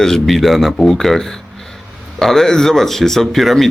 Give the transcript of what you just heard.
Też bida na półkach. Ale zobaczcie, są piramidy.